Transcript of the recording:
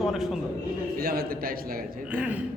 অনেক সুন্দর। এই জায়গাতে টাইলস লাগাইছে।